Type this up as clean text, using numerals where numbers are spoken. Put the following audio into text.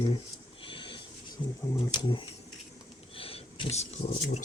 Сантиметрів.